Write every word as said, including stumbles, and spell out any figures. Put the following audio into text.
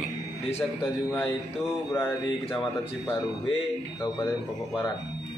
Desa Kutajunga itu berada di Kecamatan Ciparube, Kabupaten Papua Barat.